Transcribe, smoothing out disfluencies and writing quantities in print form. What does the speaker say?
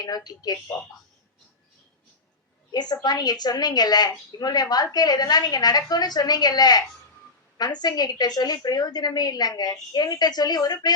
நோக்கி கேட்போமா? ஏசப்பா, நீங்க சொன்னீங்கல்ல, உங்களுடைய வாழ்க்கையில இதெல்லாம் நீங்க நடக்கும்னு சொன்னீங்கல்ல, மனுஷங்க கிட்ட சொல்லி பிரயோஜனமே இல்லைங்க, என்கிட்ட சொல்லி ஒரு.